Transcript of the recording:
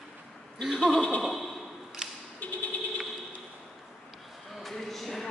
No.